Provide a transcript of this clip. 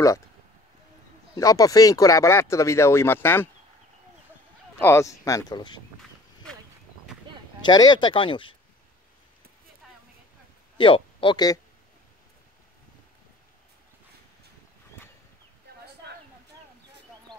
Apa fénykorában láttad a videóimat, nem? Az, mentolos. Cseréltek, anyus? Jó, oké.